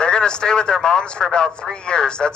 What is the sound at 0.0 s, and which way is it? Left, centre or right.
A man's voice, centre.